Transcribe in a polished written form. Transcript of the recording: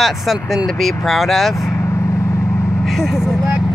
That's something to be proud of.